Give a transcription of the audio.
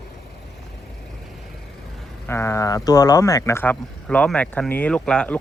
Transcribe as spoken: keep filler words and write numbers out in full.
อ่าตัวล้อแม็กนะครับ ล้อแม็กคันนี้ลูกละลูก